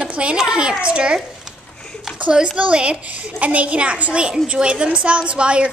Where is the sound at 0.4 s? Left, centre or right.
Centre.